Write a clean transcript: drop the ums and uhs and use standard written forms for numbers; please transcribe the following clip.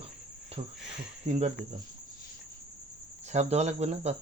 থু থু তিনবার দেবেন। ছাপ দেওয়া লাগবে না।